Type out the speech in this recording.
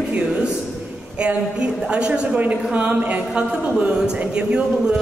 Pews, and the ushers are going to come and cut the balloons and give you a balloon.